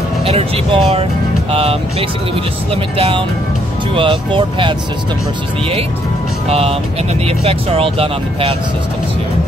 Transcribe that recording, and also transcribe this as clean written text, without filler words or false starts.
Energy bar. Basically, we just slim it down to a 4-pad system versus the 8. And then the effects are all done on the pad systems here.